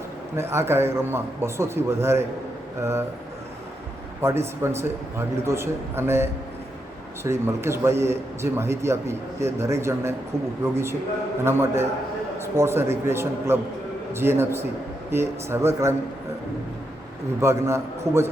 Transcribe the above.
અને આ કાર્યક્રમમાં 200થી વધારે પાર્ટિસિપન્ટ્સે ભાગ લીધો છે અને શ્રી મલકેશભાઈએ જે માહિતી આપી તે દરેક જણને ખૂબ ઉપયોગી છે. એના માટે sports and recreation club GNFC A cyber crime વિભાગના ખૂબ જ.